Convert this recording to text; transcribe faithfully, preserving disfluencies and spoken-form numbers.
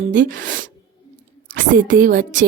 స్థితి వచ్చే.